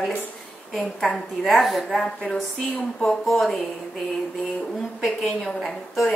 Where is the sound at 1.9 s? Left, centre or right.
Centre.